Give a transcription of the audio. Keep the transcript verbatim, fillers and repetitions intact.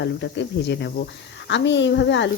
আলুটাকে ভেজে নেব। আমি এইভাবে আলু।